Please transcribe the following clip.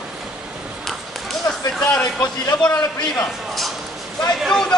Non aspettare così, lavorare prima! Vai giù!